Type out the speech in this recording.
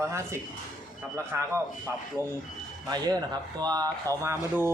150ครับราคาก็ปรับลงมาเยอะนะครับ ตัวต่อมามาดู